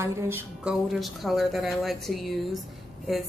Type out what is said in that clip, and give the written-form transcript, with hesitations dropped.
Whitish, goldish color that I like to use is